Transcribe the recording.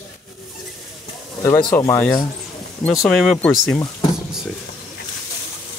Ele vai somar aí, ó. Eu somei meio por cima. Sei.